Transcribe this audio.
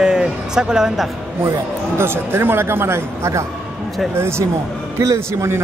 Saco la ventaja. Muy bien. Entonces, tenemos la cámara ahí, acá. Sí. Le decimos, ¿qué le decimos a Nino?